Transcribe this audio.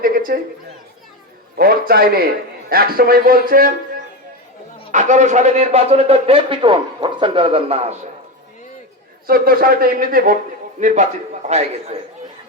দেখেছে? ভোট চাইনি। এক সময় বলছে 18 সালে নির্বাচনে তো দেব পিটন, ভোট সেন্টারে যেন না আসে। 14 সালে তো এমনিতেই ভোট নির্বাচিত হয়ে গেছে।